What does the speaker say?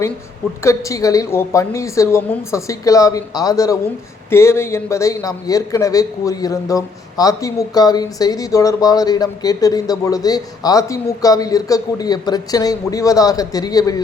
உட்கட்சிகளில் ஓ. பன்னீர்செல்வமும் சசிகலாவின் ஆதரவும் தேவை என்பதை நாம் ஏற்கனவே கூறியிருந்தோம். அதிமுகவின் செய்தி தொடர்பாளரிடம் கேட்டறிந்த பொழுது அதிமுகவில் இருக்கக்கூடிய பிரச்சனை முடிவதாக தெரியவில்லை.